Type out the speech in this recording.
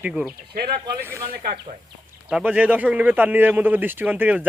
গরু। সেরা কোয়ালিটি মানে কাক কয়। তারপর যে দর্শক নেবে তার নিজের মতো করে দৃষ্টিকোণ থেকে।